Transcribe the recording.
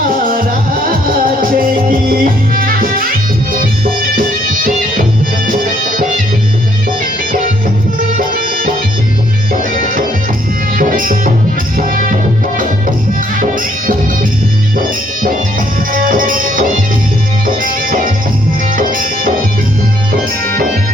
আছে কি?